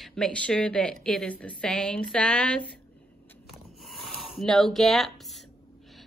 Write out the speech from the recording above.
Make sure that it is the same size, no gaps.